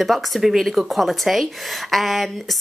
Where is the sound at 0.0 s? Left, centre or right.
Centre.